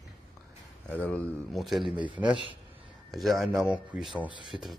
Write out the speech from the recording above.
هذا الموتير اللي ما يفناش. جا عندنا manque puissance filtre.